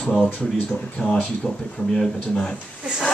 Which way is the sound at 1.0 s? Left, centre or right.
Left.